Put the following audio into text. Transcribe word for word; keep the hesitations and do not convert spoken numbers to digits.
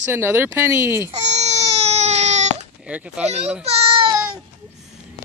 Another penny. Erica found another.